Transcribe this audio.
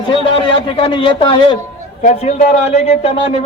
तहसीलदार या ठिकाणी येत आहेत. तहसीलदार आले की त्यांना.